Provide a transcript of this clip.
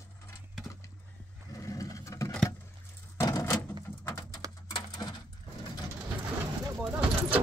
بیا بالا.